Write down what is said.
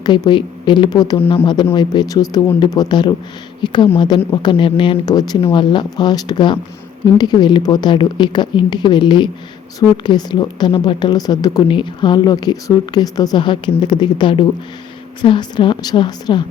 అయిపోయి వెళ్ళిపోతున్న మదన్ వైపే చూస్తూ ఉండిపోతారు. ఇక మదన్ ఒక నిర్ణయానికి వచ్చిన వల్ల ఫాస్ట్గా ఇంటికి వెళ్ళిపోతాడు. ఇక ఇంటికి వెళ్ళి సూట్ కేసులో తన బట్టలు సర్దుకుని హాల్లోకి సూట్ కేసుతో సహా కిందకి దిగుతాడు. సహస్ర, సహస్ర.